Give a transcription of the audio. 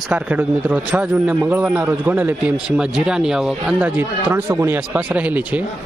નમસ્કાર ખેડૂત મિત્રો, 6 જૂનને મંગળવારના રોજ ગોંડલ એપીએમસીમાં જીરાની આવક અંદાજિત 300 ગુણી આસપાસ રહેલી છે.